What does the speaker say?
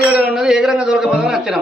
ఉన్నది ఎగరంగా దొరకపోదని వచ్చినాం.